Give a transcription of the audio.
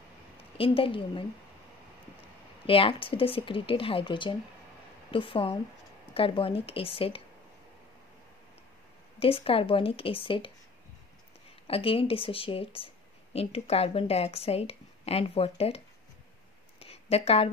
In the lumen reacts with the secreted hydrogen to form carbonic acid. This carbonic acid again dissociates into carbon dioxide and water. The carbon